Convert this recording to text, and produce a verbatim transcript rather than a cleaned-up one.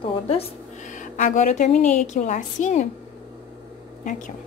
Todas. Agora, eu terminei aqui o lacinho. Aqui, ó.